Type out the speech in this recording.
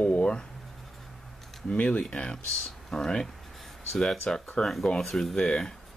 4 milliamps. All right, so that's our current going through there.